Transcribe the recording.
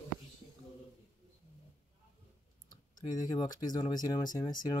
तो ये देखिए बॉक्स पीस दोनों पे serial number same है। सीरियल।